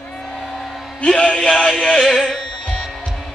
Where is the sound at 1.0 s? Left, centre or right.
Left.